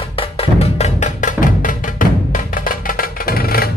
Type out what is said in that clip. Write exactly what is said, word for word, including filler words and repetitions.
(no speech)